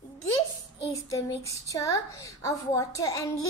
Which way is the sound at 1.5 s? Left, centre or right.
Centre.